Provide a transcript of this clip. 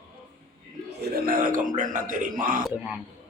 இதில் என்ன கம்ப்ளைண்ட்னா தெரியுமா?